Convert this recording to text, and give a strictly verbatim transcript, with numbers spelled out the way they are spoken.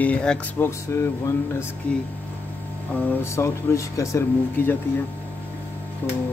Xbox one S की south bridge कैसे remove की जाती है। तो।